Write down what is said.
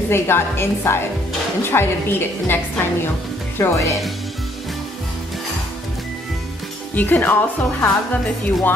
They got inside, and try to beat it the next time you throw it in. You can also have them if you want.